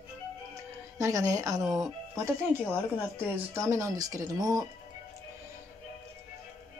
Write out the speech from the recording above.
何かね、また天気が悪くなってずっと雨なんですけれども。